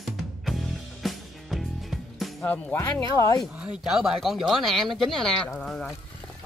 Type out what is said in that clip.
Thơm quá anh Ngáo ơi. Trở về con giữa nè em, nó chín rồi nè. Rồi rồi rồi.